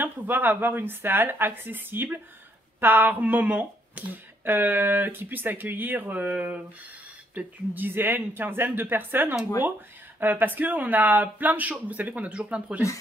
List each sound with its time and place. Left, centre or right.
0.0 s speech: right